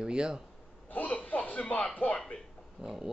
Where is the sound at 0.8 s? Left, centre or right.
Left.